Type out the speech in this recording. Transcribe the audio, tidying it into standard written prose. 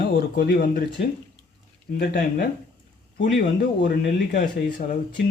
ஒரு கொதி வந்துருச்சு. இந்த டைமில் புளி வந்து ஒரு நெல்லிக்காய் சைஸ் அளவு, சின்ன.